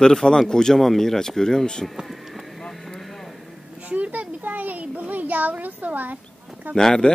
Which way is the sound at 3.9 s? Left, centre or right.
Right.